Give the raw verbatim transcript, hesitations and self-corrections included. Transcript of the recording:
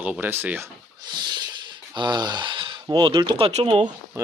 작업을 했어요. 아, 뭐 늘 똑같죠 뭐.